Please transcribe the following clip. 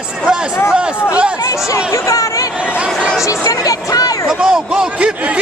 Press, press, press. Be patient. You got it. She's gonna get tired. Come on, go, keep it.